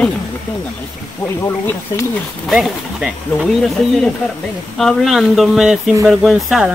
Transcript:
Deténgame, yo lo voy a seguir. Ven, ven. Lo voy a ir a seguir. Hablándome de sinvergüenzada.